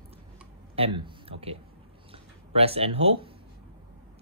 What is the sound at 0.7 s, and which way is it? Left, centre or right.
Speech, centre.